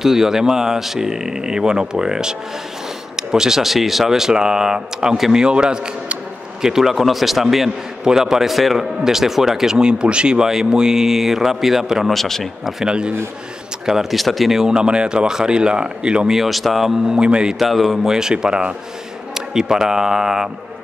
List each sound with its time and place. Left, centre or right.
0.0 s a man's voice: centre
5.4 s a man's voice: centre
6.6 s a man's voice: centre
12.2 s a man's voice: centre
12.8 s a man's voice: centre
16.3 s a man's voice: centre
17.2 s a man's voice: centre
17.6 s speech: centre
18.1 s a man's voice: centre